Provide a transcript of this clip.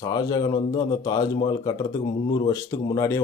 ஷாஜகான் வந்து அந்த தாஜ்மஹால் கட்டுறதுக்கு 300 வருஷத்துக்கு முன்னாடியே.